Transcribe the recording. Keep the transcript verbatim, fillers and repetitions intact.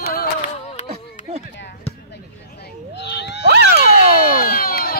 Oh!